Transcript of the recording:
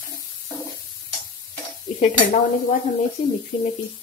इसे ठंडा होने के बाद हमें इसे मिक्सी में पीसना।